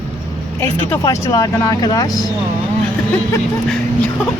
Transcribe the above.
Eski Tofaşçılardan arkadaş.